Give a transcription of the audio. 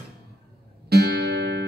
(no speech)